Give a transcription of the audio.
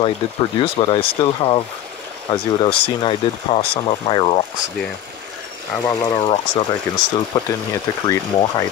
I did produce, but I still have, as you would have seen, I did pass some of my rocks there. I have a lot of rocks that I can still put in here to create more high